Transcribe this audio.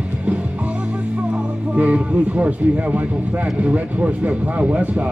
Okay, in the blue course we have Michael Fat. In the red course we have Kyle Westcott.